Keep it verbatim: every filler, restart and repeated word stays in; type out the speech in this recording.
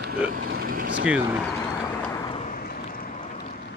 Excuse me.